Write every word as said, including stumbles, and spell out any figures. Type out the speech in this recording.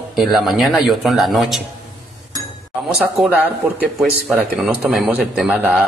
En la mañana y otro en la noche. Vamos a colar porque pues para que no nos tomemos el tema de la